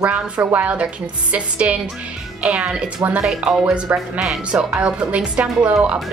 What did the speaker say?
Around for a while, they're consistent, and it's one that I always recommend. So I will put links down below. I'll put